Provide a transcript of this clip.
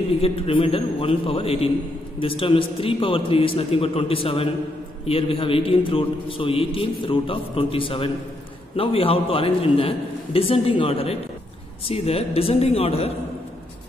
We get remainder 1 power 18. This term is 3 power 3 is nothing but 27. Here we have 18th root, so 18th root of 27. Now we have to arrange it in the descending order, right? See the descending order.